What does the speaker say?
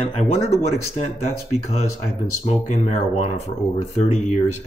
And I wonder to what extent that's because I've been smoking marijuana for over 30 years.